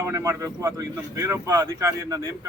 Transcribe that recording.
ಮಾಡಬೇಕು ಅಥವಾ ಇನ್ನು ಬೇರೊಬ್ಬ ಅಧಿಕಾರಿಯನ್ನ ನೇಮಕ.